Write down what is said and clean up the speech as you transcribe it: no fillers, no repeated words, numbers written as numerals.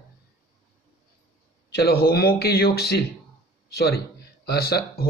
ચલો, હોમો કે યોગશીલ, સોરી.